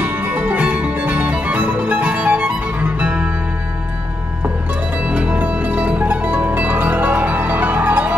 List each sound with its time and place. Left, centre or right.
0.0 s music: right
5.0 s music: right